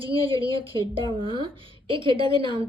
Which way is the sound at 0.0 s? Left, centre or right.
Right.